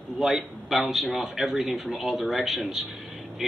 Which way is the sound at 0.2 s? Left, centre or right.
Centre.